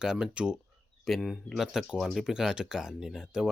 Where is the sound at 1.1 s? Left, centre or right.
Centre.